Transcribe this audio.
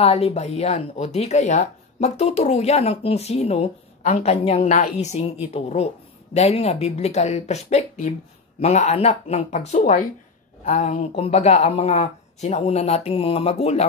Alibay yan. O di kaya, magtuturo yan ng kung sino ang kanyang naising ituro. Dahil nga, biblical perspective, mga anak ng pagsuway, ang kumbaga ang mga sinauna nating mga magulang,